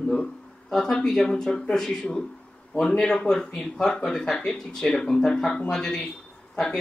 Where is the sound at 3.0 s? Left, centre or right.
Centre.